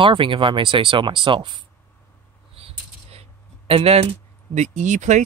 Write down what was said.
Carving, if I may say so myself. And then the E plate.